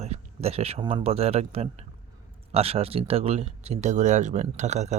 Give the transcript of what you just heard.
দেশের সম্মান বজায় রাখবেন, আসার চিন্তা করলে চিন্তা করে আসবেন, থাকা।